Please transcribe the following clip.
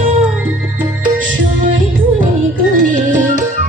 সময় গুনে গুনে।